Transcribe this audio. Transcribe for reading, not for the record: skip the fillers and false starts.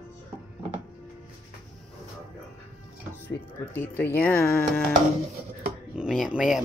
Sweet potato yan. Maya-maya.